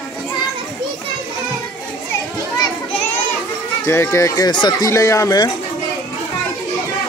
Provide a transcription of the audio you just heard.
ကဲ ကဲ ကဲ ဆက်တီးလိုက်ရမယ်။